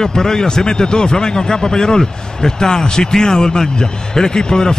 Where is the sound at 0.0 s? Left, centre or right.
Centre.